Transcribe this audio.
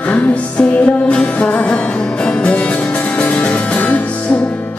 I'm still on fire. I'm so.